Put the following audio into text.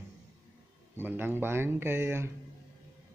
Mình đang bán cái.